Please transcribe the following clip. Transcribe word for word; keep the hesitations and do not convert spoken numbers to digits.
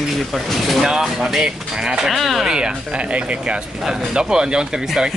È partito. No, vabbè, ma è un'altra Ah, categoria. Eh, eh, che caspita. Dopo andiamo a intervistare anche.